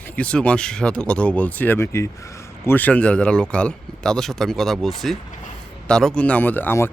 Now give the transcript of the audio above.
কিছু মানুষের সাথে কথাও বলছি, এমনকি ক্রোয়েশিয়ান যারা যারা লোকাল তাদের সাথে আমি কথা বলছি, তারাও কিন্তু আমাকে।